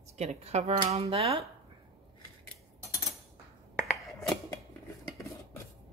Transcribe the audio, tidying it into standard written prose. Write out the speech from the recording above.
Let's get a cover on that.